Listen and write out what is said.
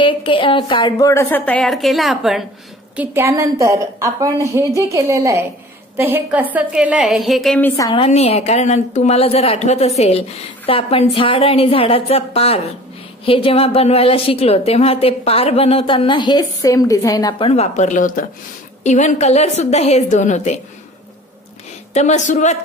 एक कार्डबोर्ड असा तयार केला आपण की त्यानंतर आपण हे जे केलेलं आहे तर हे कसं केलं आहे हे काही मी सांगणार नाही आहे, कारण तुम्हाला जर आठवत असेल तर आपण झाड आणि झाडाचा पार हे जेव्हा बनवायला शिकलो तेव्हा ते पार बनवताना हेच सेम डिझाईन आपण वापरलं होतं. इव्हन कलर सुद्धा हेच दोन होते. तर मग सुरुवात.